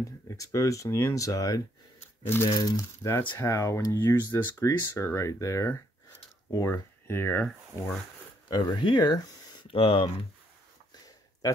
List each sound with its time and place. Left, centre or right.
0.0 s speech: left
3.1 s speech: left
3.9 s speech: left
8.5 s speech: left
8.8 s speech: left
9.7 s speech: left